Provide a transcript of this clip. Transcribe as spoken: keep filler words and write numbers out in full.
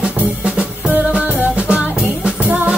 Fırmalıkla insan.